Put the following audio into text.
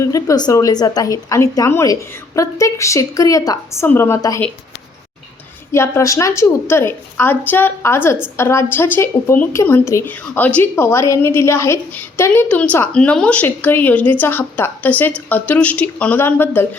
पसरवले जात आहेत आणि त्यामुळे प्रत्येक शेतकरी आता संभ्रमात आहे. या प्रश्नांची उत्तरे आजच्या आजच राज्याचे उपमुख्यमंत्री अजित पवार यांनी दिले आहेत. त्यांनी तुमचा नमो शेतकरी योजनेचा हप्ता तसेच अतिवृष्टी अनुदानबद्दल.